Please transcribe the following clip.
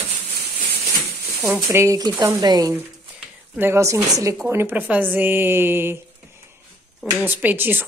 Comprei aqui também um negocinho de silicone pra fazer uns petiscos.